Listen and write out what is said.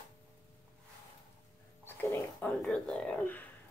It's getting under there.